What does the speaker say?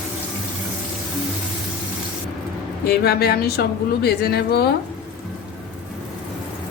এইভাবে আমি সবগুলো ভেজে নেব।